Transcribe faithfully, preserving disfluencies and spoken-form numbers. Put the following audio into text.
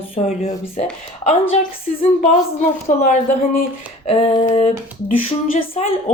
Söylüyor bize. Ancak sizin bazı noktalarda hani e, düşüncesel.